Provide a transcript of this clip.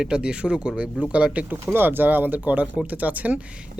এটা দিয়ে শুরু করবে। ব্লু কালারটা একটু খোলো। আর যারা আমাদেরকে অর্ডার করতে চাচ্ছেন,